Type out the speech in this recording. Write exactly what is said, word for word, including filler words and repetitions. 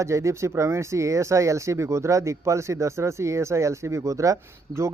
Jaydeepsinh Pravinsinh A S I L C B Godhra, Digpalsinh Dasharathsinh A S I L C B Godhra.